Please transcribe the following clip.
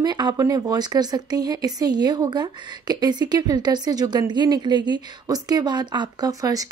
में आप उन्हें वॉश कर सकती हैं। इससे ये होगा कि एसी के फ़िल्टर से जो गंदगी निकलेगी उसके बाद आपका फर्श।